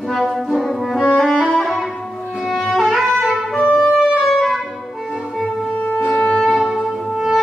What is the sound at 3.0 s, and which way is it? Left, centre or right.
Music, centre.